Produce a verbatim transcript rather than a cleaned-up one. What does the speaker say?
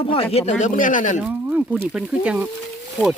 พ่อเฮ็ดแล้วเด้อพวกนี้นั่น น้องผู้นี้เพิ่นคือจังโพด